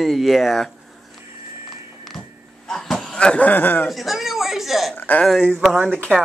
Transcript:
Yeah. Let me know where he's at. He's behind the couch.